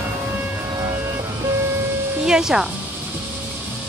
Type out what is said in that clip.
よいしょ。